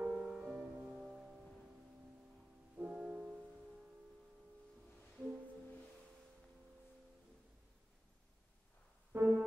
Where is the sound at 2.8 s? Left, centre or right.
Right.